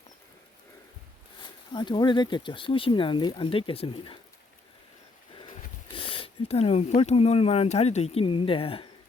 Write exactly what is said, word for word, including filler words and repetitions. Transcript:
아주 오래됐겠죠. 수십 년 안 됐겠습니까? 일단은 벌통 놓을 만한 자리도 있긴 있는데.